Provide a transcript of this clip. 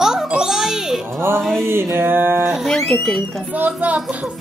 あ、かわいい。かわいいね。風受けてるから。そうそうそう。